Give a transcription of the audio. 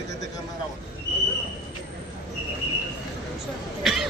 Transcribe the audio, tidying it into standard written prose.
ते करणार आहोत.